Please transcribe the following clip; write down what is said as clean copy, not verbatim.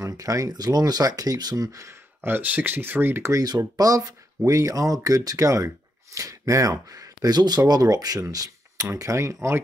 Okay, as long as that keeps them at 63 degrees or above, we are good to go. Now, there's also other options. Okay, I